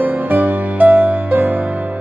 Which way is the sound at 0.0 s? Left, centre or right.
Right.